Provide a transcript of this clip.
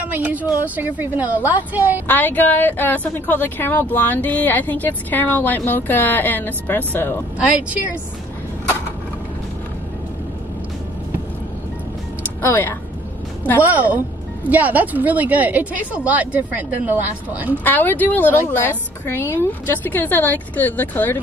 My usual sugar-free vanilla latte. I got something called the caramel blondie. I think it's caramel, white mocha, and espresso. All right, cheers. Oh yeah. That's Whoa. Good. Yeah, that's really good. It tastes a lot different than the last one. I would do a little less cream just because I like the color to